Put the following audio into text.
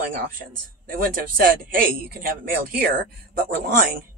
options. They wouldn't have said, hey, you can have it mailed here, but we're lying.